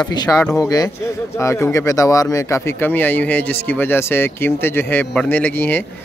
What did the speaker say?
काफ़ी शार्ट हो गए क्योंकि पैदावार में काफ़ी कमी आई है, जिसकी वजह से कीमतें जो है बढ़ने लगी हैं।